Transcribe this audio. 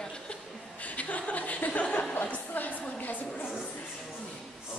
Like, this one guy's.